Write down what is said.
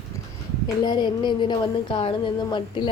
എല്ലാവരും എന്നെ എന്തിനാ വന്ന് കാണുന്നതെന്ന് മട്ടിലാണ്.